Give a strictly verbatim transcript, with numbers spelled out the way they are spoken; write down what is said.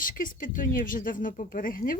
З петунії вже давно поперегнивали.